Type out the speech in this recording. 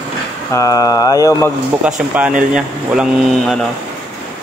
Ayaw magbukas yung panel niya. Walang ano.